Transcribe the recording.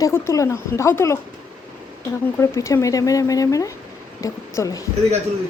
ঢেকুর তুলে নাও, ঢাউ তোলো। এরকম করে পিঠে মেরে মেরে মেরে মেরে ঢেকুর তোলে। এদিকে।